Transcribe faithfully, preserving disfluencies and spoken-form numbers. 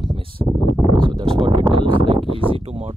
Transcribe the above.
Miss. So that's what it tells, like easy to mod.